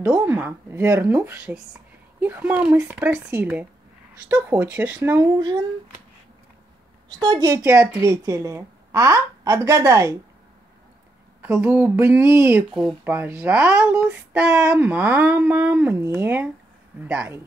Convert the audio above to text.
Дома, вернувшись, их мамы спросили, что хочешь на ужин? Что дети ответили? А? Отгадай. Клубнику, пожалуйста, мама, мне дай.